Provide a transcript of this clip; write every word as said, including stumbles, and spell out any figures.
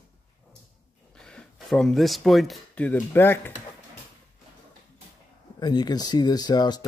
From this point to the back, and you can see this house.